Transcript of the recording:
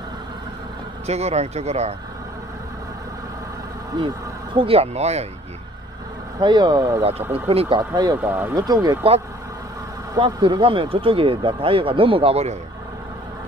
저거랑 저거랑 이 폭이 안 나와요. 이게 타이어가 조금 크니까 타이어가 이쪽에 꽉 꽉 들어가면 저쪽에 타이어가 넘어가 버려요.